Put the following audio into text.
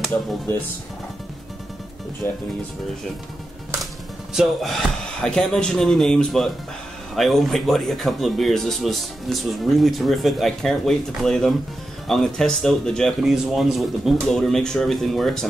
Double disc, the Japanese version. So, I can't mention any names, but I owe my buddy a couple of beers. This was really terrific. I can't wait to play them. I'm going to test out the Japanese ones with the bootloader, make sure everything works, and